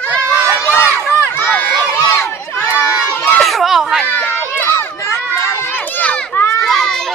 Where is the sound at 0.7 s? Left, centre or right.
Left.